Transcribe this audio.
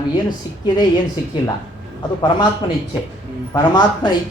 ಏನು ಸಿಕ್ಕಿದೆ, ಏನು ಸಿಕ್ಕಿಲ್ಲ, ಅದು ಪರಮಾತ್ಮನ ಇಚ್ಛೆ. ಪರಮಾತ್ಮನ ಇಚ್ಛೆ.